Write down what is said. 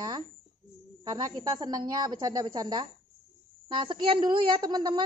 Karena kita senangnya bercanda-bercanda. Nah, sekian dulu ya teman-teman.